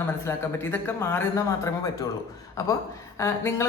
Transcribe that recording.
മനസ്സിലാക്കാൻ പറ്റി. ഇതൊക്കെ മാറുന്ന മാത്രമേ പറ്റുള്ളൂ. അപ്പോൾ നിങ്ങൾ